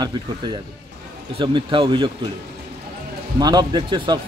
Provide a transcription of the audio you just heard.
মারপিট করতে যাবে, এসব মিথ্যা অভিযোগ তুলে। মানব দেখছে সব।